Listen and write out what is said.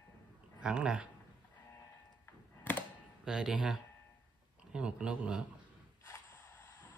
Phẳng nè. P đi ha. Thêm một cái nút nữa.